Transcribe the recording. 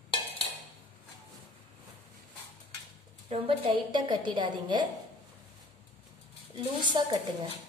ரொம்ப டைட்டாக கட்டிடாதீங்க, லூஸாக கட்டுங்க.